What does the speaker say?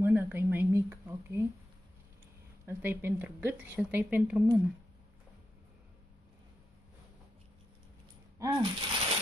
Mână, că e mai mic, ok? Asta e pentru gât și asta e pentru mână. Ah.